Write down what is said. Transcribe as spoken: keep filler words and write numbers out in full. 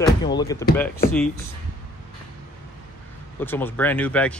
Second, we'll look at the back seats. Looks almost brand new back